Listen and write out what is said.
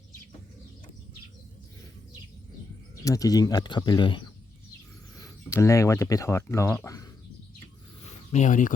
น่าจะยิงอัดเข้าไปเลย ตอนแรกว่าจะไปถอดล้อ ไม่เอาดีกว่า